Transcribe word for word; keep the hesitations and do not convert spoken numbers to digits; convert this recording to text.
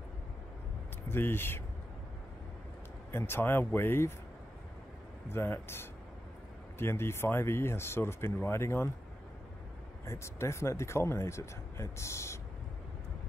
The entire wave that D and D five E has sort of been riding on, it's definitely culminated. It's